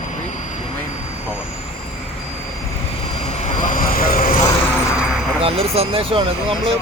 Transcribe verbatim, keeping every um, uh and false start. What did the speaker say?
Free women power. അത് നല്ലൊരു സന്ദേശമാണ് ഇത്. നമ്മൾ.